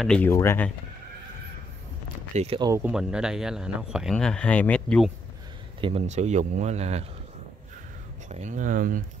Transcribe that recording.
Đều ra. Thì cái ô của mình ở đây là nó khoảng 2 mét vuông, thì mình sử dụng là khoảng